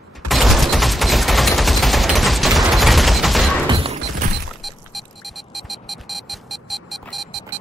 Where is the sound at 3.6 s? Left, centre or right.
Centre.